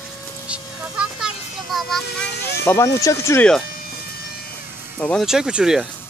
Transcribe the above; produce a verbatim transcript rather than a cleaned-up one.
Kafam karıştı, babam nerede? Baban uçak uçuruyor. Baban uçak uçuruyor.